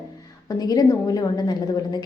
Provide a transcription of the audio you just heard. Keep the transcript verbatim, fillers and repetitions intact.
ഒന്നുകിൽ നൂല് കൊണ്ട് നല്ലതുപോലെ ഒന്ന്.